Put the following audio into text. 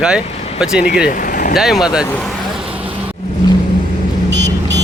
ખાય પછી નીકળે. જય માતાજી.